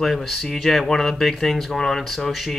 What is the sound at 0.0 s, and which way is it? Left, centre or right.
Speech, centre.